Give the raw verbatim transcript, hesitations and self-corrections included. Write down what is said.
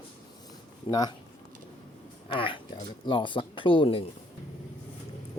นะ อ่ะ เดี๋ยวรอสักครู่หนึ่ง